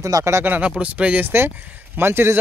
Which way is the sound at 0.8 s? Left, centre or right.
Right.